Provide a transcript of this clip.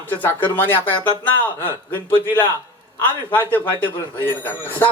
आमच्या चाकरमाने आता येतात ना गणपतीला, आम्ही फाटे फाटेपर्यंत भजन करतो.